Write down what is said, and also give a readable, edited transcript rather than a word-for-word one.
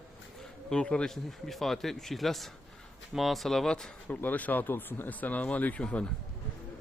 Ruhları için bir Fatiha, üç İhlas, ma salavat ruhlara şad olsun. Esselamu Aleyküm efendim.